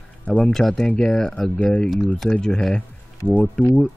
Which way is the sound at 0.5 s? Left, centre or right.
Centre.